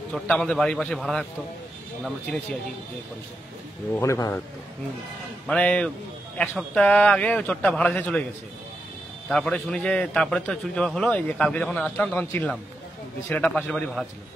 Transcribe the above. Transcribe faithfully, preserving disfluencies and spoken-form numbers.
চোরটা আমাদের বাড়ির পাশে ভাড়া থাকতো, মানে আমরা চিনেছি আর কি যে করেছে। ওখানে ভাড়া থাকতো। হুম, মানে এক সপ্তাহ আগে ওই চোরটা ভাড়া ছেড়ে চলে গেছে। তারপরে শুনি যে তারপরে তো চুরি হলো, এই যে কালকে যখন আসলাম তখন চিনলাম যে ছেলেটা পাশের বাড়ি ভাড়া ছিল।